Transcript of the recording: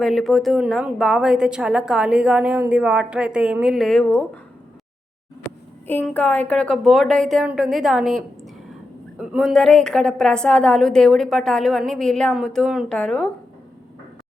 వెళ్ళిపోతూ ఉన్నాం. బావి అయితే చాలా ఖాళీగానే ఉంది, వాటర్ అయితే ఏమీ లేవు. ఇంకా ఇక్కడ ఒక బోర్డు అయితే ఉంటుంది, దాని ముందరే ఇక్కడ ప్రసాదాలు, దేవుడి పటాలు అన్నీ వీళ్ళే అమ్ముతూ ఉంటారు.